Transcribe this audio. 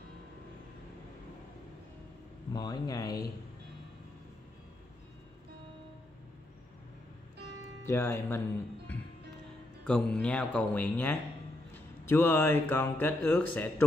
Mỗi ngày. Rồi mình cùng nhau cầu nguyện nhé. Chúa ơi, con kết ước sẽ trung.